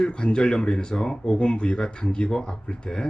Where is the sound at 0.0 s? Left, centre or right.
Left.